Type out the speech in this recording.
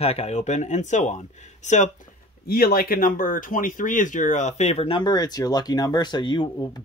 Pack I open, and so on. So you like a number 23 is your favorite number. It's your lucky number, so you